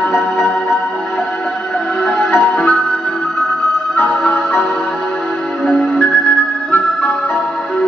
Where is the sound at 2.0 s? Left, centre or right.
Left.